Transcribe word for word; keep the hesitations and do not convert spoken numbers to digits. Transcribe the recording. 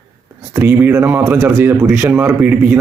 സ്ത്രീ പീഡനം മാത്രം ചർച്ച ചെയ്ത പുരുഷന്മാർ പീഡിപ്പിക്കുന്ന.